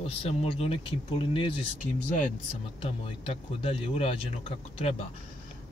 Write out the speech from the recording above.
Osim možda u nekim polinezijskim zajednicama tamo i tako dalje urađeno kako treba.